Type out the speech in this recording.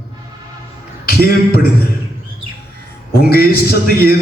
கீழ்ப்படிதல். உங்க இஷ்டத்துக்கு.